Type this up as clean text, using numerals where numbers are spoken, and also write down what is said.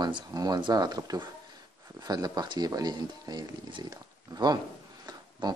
un، moins un ضربتو في هاد la partie اللي عندي هنايا اللي زايدة، مفهوم؟ Donc.